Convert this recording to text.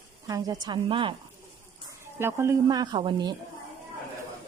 ทางจะชันมาก แล้วก็ลื่นมากค่ะวันนี้